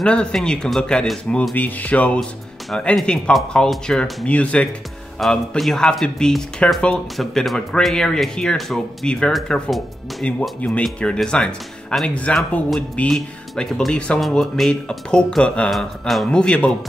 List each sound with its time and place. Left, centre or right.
0.0 s speech: centre
1.5 s speech: centre
9.3 s speech: centre
10.2 s speech: centre
13.1 s speech: centre
15.7 s speech: centre
16.3 s speech: centre